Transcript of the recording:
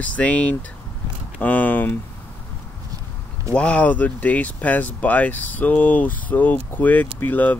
Saint. Wow, the days pass by so quick, beloved.